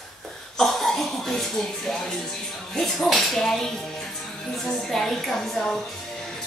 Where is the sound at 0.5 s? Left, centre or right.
Centre.